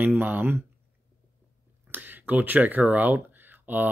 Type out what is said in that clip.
Mom. Go check her out.